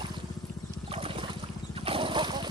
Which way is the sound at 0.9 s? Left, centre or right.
Right.